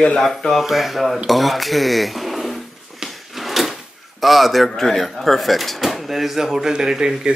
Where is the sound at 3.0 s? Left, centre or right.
Centre.